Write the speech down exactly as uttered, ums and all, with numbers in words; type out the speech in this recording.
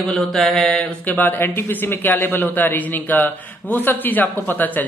Level होता है, उसके बाद N T P C में क्या लेवल होता है रीजनिंग का, वो सब चीज आपको पता चल।